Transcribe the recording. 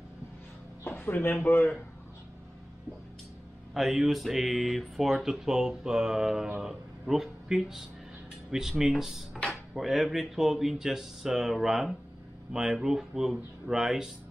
Remember, I use a 4 to 12 roof pitch, which means for every 12 inches run, my roof will rise.